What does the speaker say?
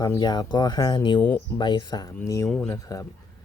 ความยาวก็ 5 นิ้วใบ 3 นิ้วนะครับ